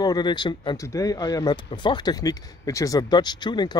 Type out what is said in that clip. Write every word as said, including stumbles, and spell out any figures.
Addiction, and today I am at Vagtechniek, which is a Dutch tuning company.